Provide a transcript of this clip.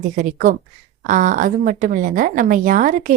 அதிகரிக்கும். அது மட்டும் இல்லைங்க, நம்ம யாருக்கு